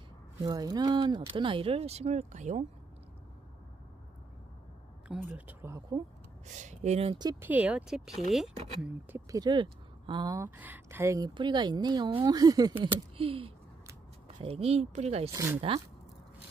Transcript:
이 아이는 어떤 아이를 심을까요? 이쪽으로 하고, 얘는 TP예요. TP. TP를 다행히 뿌리가 있네요. 다행히 뿌리가 있습니다.